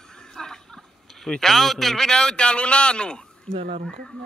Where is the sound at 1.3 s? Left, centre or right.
Centre.